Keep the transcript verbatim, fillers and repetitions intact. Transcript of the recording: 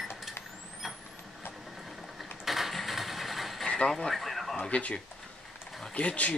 Stop it. I'm gonna get you. I'm gonna get you.